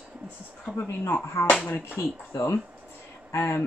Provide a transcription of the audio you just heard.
This is probably not how I'm going to keep them.